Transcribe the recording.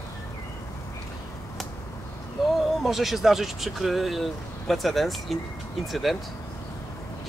No, może się zdarzyć przykry precedens, incydent.